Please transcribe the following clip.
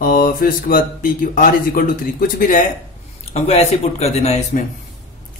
और फिर उसके बाद PQR is equal to 3, कुछ भी रहे हमको ऐसे पुट कर देना है इसमें।